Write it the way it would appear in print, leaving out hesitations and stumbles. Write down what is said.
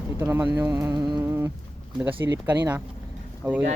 Ito naman yung nagasilip kanina. Oh,